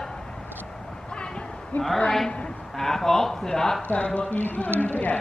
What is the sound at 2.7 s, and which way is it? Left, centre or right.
Speech, centre.